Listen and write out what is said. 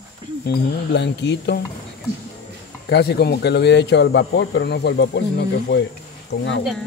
Blanquito. Casi como que lo hubiera hecho al vapor, pero no fue al vapor, sino que fue con agua.